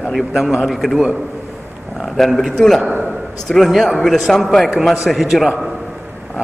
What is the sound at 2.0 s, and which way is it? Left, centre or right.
A man's voice, centre.